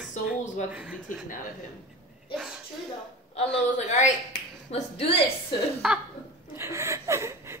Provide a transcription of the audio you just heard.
Soul's about to be taken out of him. It's true though. Allah was like, all right, let's do this.